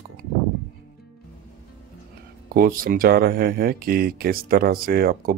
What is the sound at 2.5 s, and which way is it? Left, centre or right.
Speech, right.